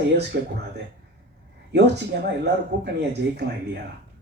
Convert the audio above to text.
யோசிக்கக்கூடாது? யோசிச்சிங்கன்னா எல்லோரும் கூட்டணியை ஜெயிக்கலாம் இல்லையா?